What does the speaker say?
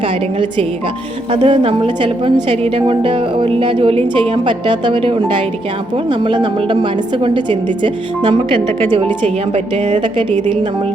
കാര്യങ്ങൾ ചെയ്യുക. അത് നമ്മൾ ചിലപ്പം ശരീരം കൊണ്ട് എല്ലാ ജോലിയും ചെയ്യാൻ പറ്റാത്തവർ ഉണ്ടായിരിക്കാം. അപ്പോൾ നമ്മൾ നമ്മളുടെ മനസ്സുകൊണ്ട് ചിന്തിച്ച് നമുക്ക് എന്തൊക്കെ ജോലി ചെയ്യാൻ പറ്റും, ഏതൊക്കെ രീതിയിൽ നമ്മൾ.